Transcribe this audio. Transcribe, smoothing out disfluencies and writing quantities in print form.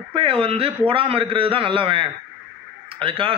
குப்பையை வந்து போடாமல் இருக்கிறது தான் நல்லவன். அதுக்காக.